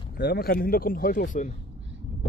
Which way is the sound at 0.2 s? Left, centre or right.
Left.